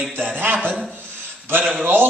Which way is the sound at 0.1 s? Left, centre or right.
Right.